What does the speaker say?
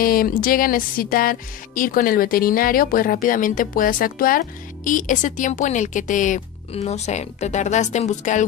llega a necesitar ir con el veterinario, pues rápidamente puedas actuar y ese tiempo en el que te, no sé, te tardaste en buscar.